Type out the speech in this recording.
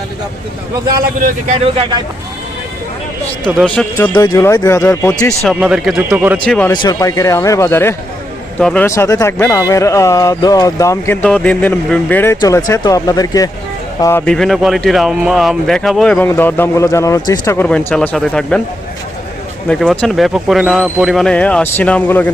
তো দর্শক, 14 জুলাই 2025 আপনাদেরকে যুক্ত করেছি বানেশ্বর পাইকারি আমের বাজারে। তো আপনারা সাথে থাকবেন। আমের দাম কিন্তু দিন দিন বেড়ে চলেছে। তো আপনাদেরকে বিভিন্ন কোয়ালিটির আম দেখাবো এবং দরদামগুলো জানানোর চেষ্টা করবো ইনশাল্লাহ, সাথে থাকবেন। দেখতে পাচ্ছেন ব্যাপক পরিমাণে আশ্বিন আমগুলো।